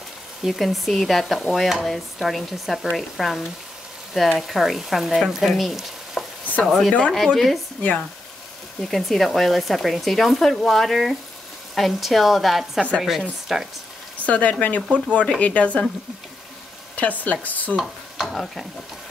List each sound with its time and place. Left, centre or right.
0.4 s speech: centre
6.9 s speech: centre
7.3 s speech: centre
8.8 s speech: centre
14.2 s speech: left
16.9 s speech: left
18.1 s stir: centre